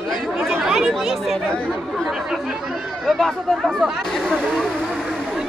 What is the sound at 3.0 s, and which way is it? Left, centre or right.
Speech, centre.